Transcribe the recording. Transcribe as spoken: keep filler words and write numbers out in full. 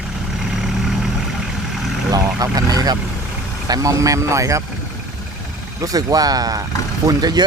หล่อครับคันนี้ครับ แต่มอมแมมหน่อยครับ รู้สึกว่าฝุ่นจะเยอะ